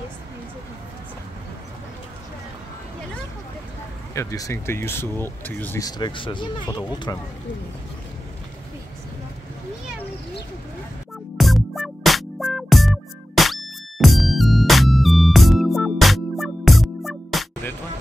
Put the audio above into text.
Yeah, do you think they used to use these tracks as for the old tram? That one?